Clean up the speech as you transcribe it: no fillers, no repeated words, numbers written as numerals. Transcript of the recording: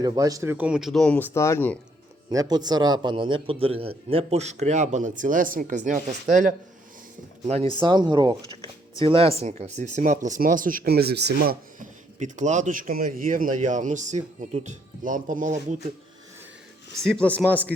Бачите, в якому чудовому стані. Не поцарапана, не пошкрябана, цілесенька знята стеля на Nissan Rogue. Цілесенька, зі всіма пластмасочками, зі всіма підкладочками є в наявності. Отут лампа мала бути. Всі пластмаски.